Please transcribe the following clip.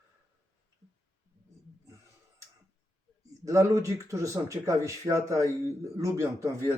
Dla ludzi, którzy są ciekawi świata i lubią tą wiedzę.